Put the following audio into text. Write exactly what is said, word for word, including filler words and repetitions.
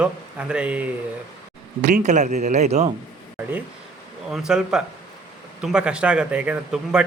ಅಂದರೆ ಈ green colour ಇದೆಯಲ್ಲ ಇದು. ಗಾಡಿ ಒಂದು ಸ್ವಲ್ಪ ತುಂಬ ಕಷ್ಟ ಆಗುತ್ತೆ, ಯಾಕೆಂದರೆ ತುಂಬ.